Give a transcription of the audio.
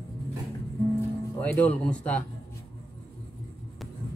O idol, kumusta?